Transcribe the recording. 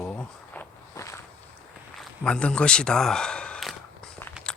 만든 것이다.